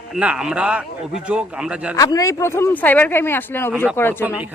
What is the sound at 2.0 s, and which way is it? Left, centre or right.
Speech, centre.